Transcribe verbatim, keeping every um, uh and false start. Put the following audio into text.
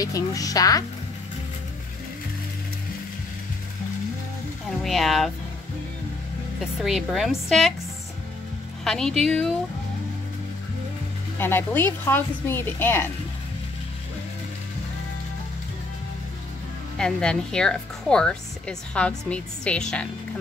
Shrieking Shack. And we have the Three Broomsticks, Honeydew, and I believe Hogsmeade Inn. And then here, of course, is Hogsmeade Station.